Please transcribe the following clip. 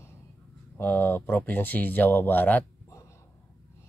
Provinsi Jawa Barat.